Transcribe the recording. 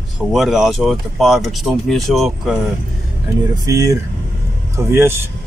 Gehoor daar is ook 'n paar wit stompneuse ook in die rivier gewees.